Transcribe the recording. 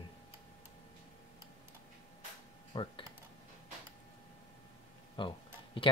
Work. Oh, you can't.